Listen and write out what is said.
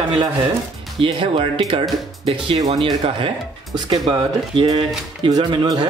मिला है, ये है वारंटी कार्ड, देखिए 1 ईयर का है। उसके बाद ये यूज़र मैनुअल है।